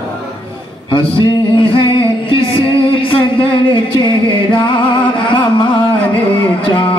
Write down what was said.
हंसी है किस कदर चेहरा हमारे।